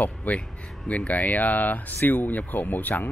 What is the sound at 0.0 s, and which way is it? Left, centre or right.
Speech, left.